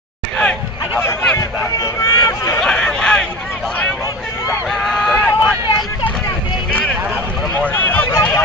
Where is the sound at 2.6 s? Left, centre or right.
Centre.